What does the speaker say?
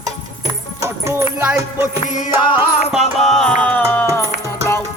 চটলাই বসিয়া বাবা দাও।